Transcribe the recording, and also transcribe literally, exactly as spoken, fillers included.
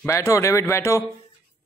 बैठो डेविड, बैठो।